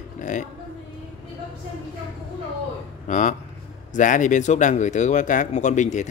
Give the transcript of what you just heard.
Đấy. Đó. Giá thì bên shop đang gửi tới các một con bình thể.